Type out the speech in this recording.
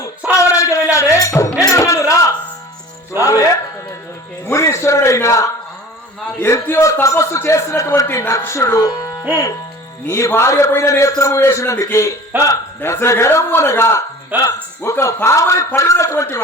చావడానికి వెళ్ళాడే. నేను అన్నాను రా రావే. మునీశ్వరుడైన ఎంతో తపస్సు చేసినటువంటి నక్షుడు నీ భార్య పైన నేత్రము వేసినందుకే నజగరము అనగా ఒక పామై పడినటువంటి.